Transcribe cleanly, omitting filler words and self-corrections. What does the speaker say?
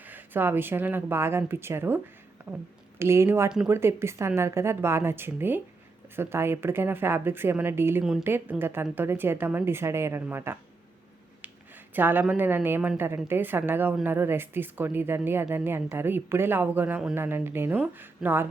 So ఆ విషయంలో నాకు బాగా అనిపించారు. లేని వాటిని కూడా తెప్పిస్తా అన్నారు కదా, అది బాగా నచ్చింది. సో ఎప్పటికైనా ఫ్యాబ్రిక్స్ ఏమైనా డీలింగ్ ఉంటే ఇంకా తనతోనే చేద్దామని డిసైడ్ అయ్యాను అనమాట. చాలామంది నన్ను ఏమంటారంటే సన్నగా ఉన్నారు, రెస్ట్ తీసుకోండి, ఇదండి అదండి అంటారు. ఇప్పుడే లావుగా ఉన్నానండి నేను.